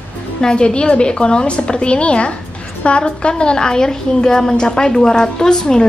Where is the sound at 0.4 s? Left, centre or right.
Left.